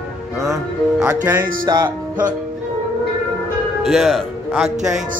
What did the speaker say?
Huh? I can't stop. Huh? Yeah, I can't.